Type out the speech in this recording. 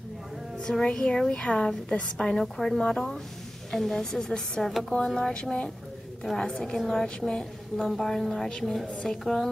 So right here we have the spinal cord model, and this is the cervical enlargement, thoracic enlargement, lumbar enlargement, sacral